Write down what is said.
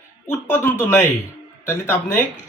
উৎপাদন তো নাই, তাহলে তো আপনি।